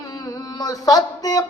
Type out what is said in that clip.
মুসাদ্দিকান।